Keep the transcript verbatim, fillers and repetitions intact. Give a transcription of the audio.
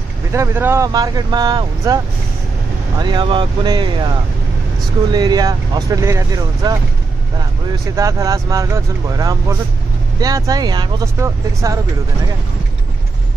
भित्रभित्र मार्केटमा हुन्छ, अनि अब कुनै school area, hospital एरियातिर हुन्छ। तर हाम्रो यो सिद्धार्थ राजमार्ग जुन भएर आउनुपर्छ त्यहाँ चाहिँ यहाँको जस्तो त्यति साह्रो भिड हुँदैन क्या।